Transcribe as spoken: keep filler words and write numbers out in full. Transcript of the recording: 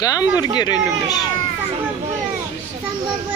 Гамбургеры любишь?